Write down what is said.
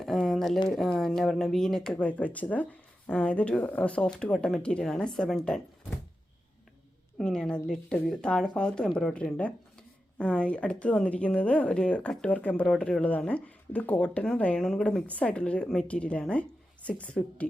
നല്ല എന്നാ പറയുക, വീനൊക്കെ വെച്ചത്. ഇതൊരു സോഫ്റ്റ് കോട്ടൺ മെറ്റീരിയലാണ്. 710. ഇങ്ങനെയാണ് അതിലിട്ട വ്യൂ. താഴെ ഭാഗത്തും എംബ്രോയ്ഡറി ഉണ്ട്. അടുത്ത് വന്നിരിക്കുന്നത് ഒരു cut work embroidery ഉള്ളതാണ്. ഇത് കോട്ടണും റയണും കൂടെ മിക്സ് ആയിട്ടുള്ളൊരു മെറ്റീരിയലാണ്. 650.